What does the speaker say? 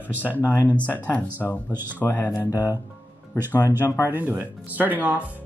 For set 9 and set 10. So let's just go ahead and we're just going to jump right into it. Starting off